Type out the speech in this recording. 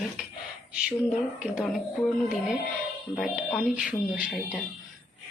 অনেক সুন্দর, কিন্তু অনেক পুরোনো দিনের, বাট অনেক সুন্দর শাড়িটা।